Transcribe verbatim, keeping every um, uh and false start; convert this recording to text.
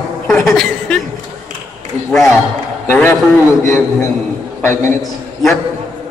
Wow. The referee will give him five minutes. Yep.